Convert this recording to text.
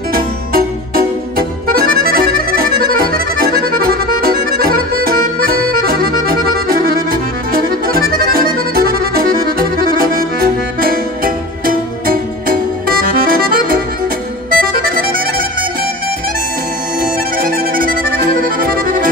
(no speech)